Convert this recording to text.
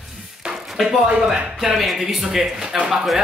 E poi vabbè, chiaramente visto che è un pacco della